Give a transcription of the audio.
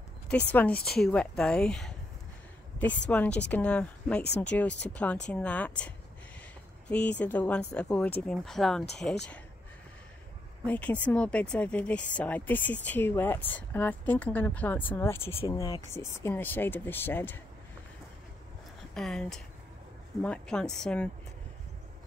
This one is too wet though. This one, just going to make some drills to plant in that. These are the ones that have already been planted. Making some more beds over this side. This is too wet, and I think I'm going to plant some lettuce in there because it's in the shade of the shed. And might plant some